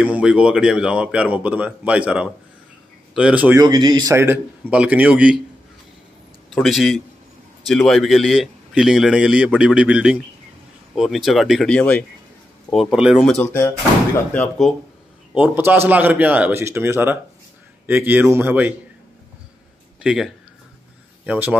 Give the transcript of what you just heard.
मुंबई गोवा कड़िया में जावा प्यार मोहब्बत में, भाईचारा में। तो ये रसोई होगी जी, इस साइड बालकनी होगी थोड़ी सी चिल वाइब के लिए, फीलिंग लेने के लिए। बड़ी बड़ी बिल्डिंग और नीचे गाड़ी खड़ी है भाई। और परले रूम में चलते हैं, दिखाते हैं आपको। और 50 लाख रुपया है भाई सिस्टम ये सारा। एक ये रूम है भाई, ठीक है, यहाँ पर सामान।